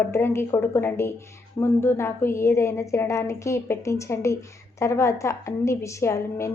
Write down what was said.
వడ్రంగి కొడుకునండి. ముందు నాకు ఏదైనా తినడానికి పెట్టించండి. తర్వాత అన్ని విషయాలు నేను.